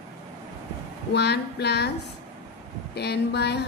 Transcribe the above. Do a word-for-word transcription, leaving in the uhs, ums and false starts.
One plus ten by.